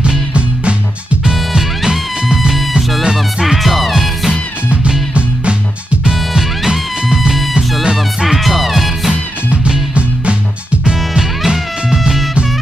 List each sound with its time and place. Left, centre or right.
3.4 s music: centre
5.1 s music: right
7.8 s music: right
8.3 s music: centre
9.9 s music: right
11.1 s music: centre